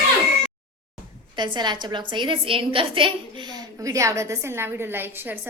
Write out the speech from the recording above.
तर चला, आजच्या ब्लॉगचा इथेच एंड करते. व्हिडिओ आवडत असेल ना, video like, share.